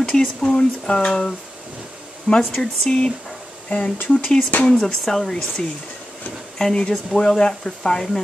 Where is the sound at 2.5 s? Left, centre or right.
Centre.